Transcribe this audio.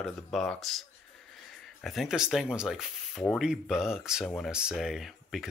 Out of the box. I think this thing was like 40 bucks, I want to say, because